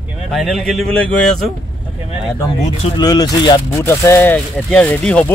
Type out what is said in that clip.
Final খেলিবলৈ গৈ আছো। একদম বুট চুট লৈ লৈছো, ইয়াত বুট আছে, এতিয়া ৰেডি হ'ব।